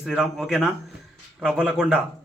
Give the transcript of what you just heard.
శ్రీరామ్. ఓకేనా? రవ్వలకొండ.